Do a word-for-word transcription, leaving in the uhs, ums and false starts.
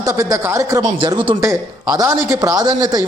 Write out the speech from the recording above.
అంత పెద్ద కార్యక్రమం జరుగుతుంటే అదానికి ప్రాధాన్యత.